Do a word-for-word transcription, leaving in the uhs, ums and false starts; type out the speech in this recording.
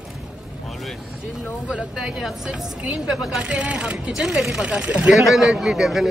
Always. जिन लोगों को लगता है कि हम सिर्फ स्क्रीन पे पकाते हैं, हम किचन में भी पकाते हैं। Definitely, definitely.